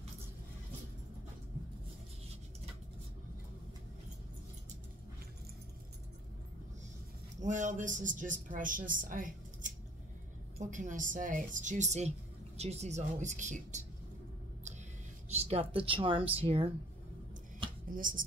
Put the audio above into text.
Well, this is just precious. What can I say? It's Juicy. Juicy's always cute. She's got the charms here. And this is